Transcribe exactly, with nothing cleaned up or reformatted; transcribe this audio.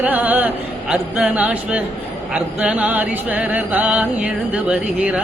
அர்த்தநாஸ்வ அர்த்தநாரீஸ்வரர் தான் எழுந்து வருகிறார்.